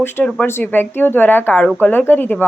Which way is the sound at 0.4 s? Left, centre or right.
Left.